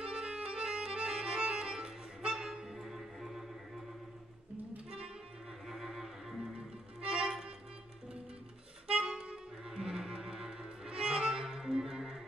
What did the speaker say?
(no speech)